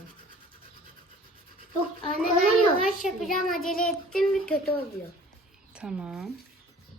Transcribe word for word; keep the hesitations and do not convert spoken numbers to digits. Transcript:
Yok anne, ben yavaş yapacağım. Acele ettim mi kötü oluyor. Tamam.